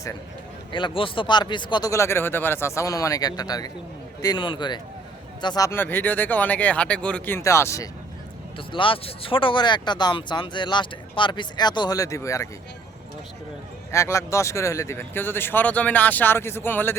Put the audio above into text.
এগুলা গোস্ত per piece কতগুলা করে হতে পারে চাচা, অনুমানিক একটা টার্গেট? 3 মণ করে। চাচা, আপনার ভিডিও দেখে অনেকে হাটে গরু কিনতে আসে, তো লাস্ট ছোট করে একটা দাম চান যে last per piece এত হলে দিব আর কি। 1 লাখ 10 করে হলে দিবেন। কেউ যদি সরজমিনে আসে আরো কিছু কম হলে।